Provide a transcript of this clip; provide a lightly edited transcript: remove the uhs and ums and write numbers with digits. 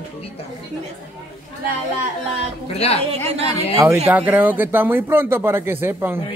¿Verdad? Ahorita creo que está muy pronto para que sepan.